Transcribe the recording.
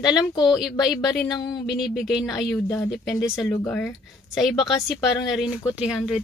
Alam ko, iba-iba rin ang binibigay na ayuda, depende sa lugar. Sa iba kasi parang narinig ko 300.